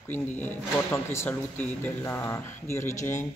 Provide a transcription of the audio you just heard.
Quindi porto anche i saluti della dirigente.